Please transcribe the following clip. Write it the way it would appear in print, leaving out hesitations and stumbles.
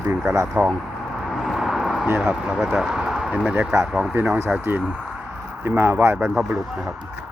หนึ่งกะลาทอง นี่นะครับเราก็จะเห็นบรรยากาศของพี่น้องชาวจีน ที่มาไหว้บรรพบุรุษนะครับ